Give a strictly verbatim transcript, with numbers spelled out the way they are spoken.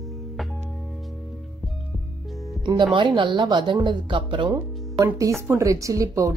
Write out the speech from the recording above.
இந்த மாதிரி நல்லா வதங்கினதுக்கு அப்புறம் one teaspoon red chilli powder.